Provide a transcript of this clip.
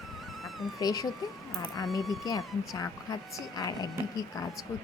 এখন ফ্রেশ হতে, আর আমি এদিকে এখন চা খাচ্ছি আর একদিকে কাজ করছি।